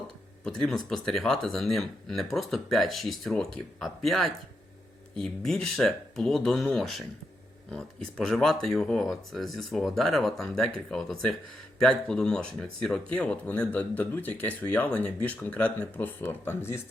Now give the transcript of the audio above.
Потрібно спостерігати за ним не просто 5-6 років, а 5 і більше плодоношень. От, і споживати його от зі свого дерева там декілька от оцих 5 плодоношень. Оці роки от вони дадуть якесь уявлення більш конкретне про сорт. Там зі